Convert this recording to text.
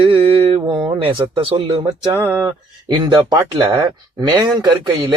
உன் நேசத்தை சொல்லு மச்சான். இந்த பாட்டுல மேகம் கருக்கையில.